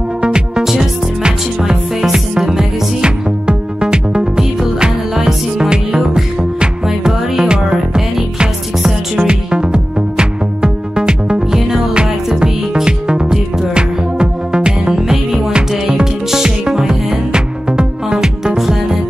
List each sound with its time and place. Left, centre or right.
0.2 s music: right